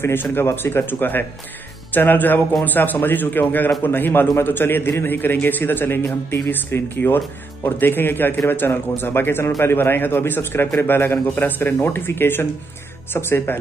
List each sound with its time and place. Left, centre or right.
0.0 s a man's voice: left